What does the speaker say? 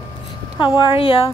How are you?